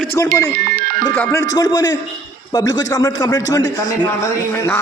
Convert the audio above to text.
ఇచ్చుకోండి పోనీ, మీరు కంప్లైంట్ ఇచ్చుకోండి పోనీ, పబ్లిక్ వచ్చి కంప్లైంట్ ఇచ్చుకోండి. నా.